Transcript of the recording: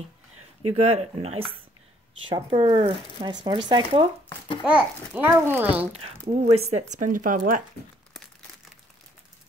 You got a nice chopper, nice motorcycle. No one. Ooh, what's that SpongeBob what?